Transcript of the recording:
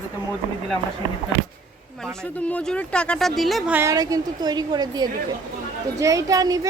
মজুরি দিলে আমরা সেক্ষেত্রে মানে শুধু মজুরির টাকাটা দিলে ভাইয়ারা কিন্তু তৈরি করে দিয়ে দিবে। তো যেইটা নিবে।